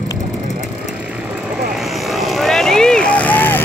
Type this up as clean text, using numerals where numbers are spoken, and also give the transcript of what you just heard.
Go, Danny!